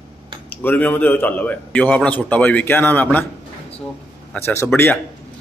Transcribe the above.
गर्मियों में तो यो चल रहा भाई। यो है अपना छोटा भाई भी, क्या नाम है अपना? अच्छा, सब बढ़िया।